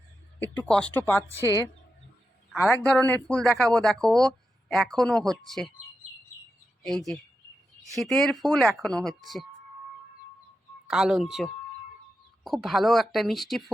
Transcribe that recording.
একটু কষ্ট পাচ্ছে। আর এক ধরনের ফুল দেখাবো, দেখো এখনও হচ্ছে, এই যে শীতের ফুল এখনও হচ্ছে, কালঞ্চ, খুব ভালো একটা মিষ্টি ফুল।